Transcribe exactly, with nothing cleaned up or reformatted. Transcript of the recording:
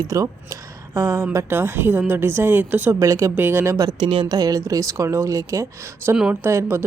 ಇದ್ದರು. ಬಟ್ ಇದೊಂದು ಡಿಸೈನ್ ಇತ್ತು. ಸೊ ಬೆಳಗ್ಗೆ ಬೇಗನೆ ಬರ್ತೀನಿ ಅಂತ ಹೇಳಿದರು ಇಸ್ಕೊಂಡು ಹೋಗಲಿಕ್ಕೆ. ಸೊ ನೋಡ್ತಾ ಇರ್ಬೋದು.